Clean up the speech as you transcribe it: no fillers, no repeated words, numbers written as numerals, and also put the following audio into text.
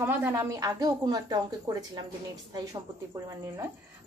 সমাধান আমি আগেও কোনো একটা অঙ্কে করেছিলাম যে নিট স্থায়ী সম্পত্তির পরিমাণ নির্ণয়।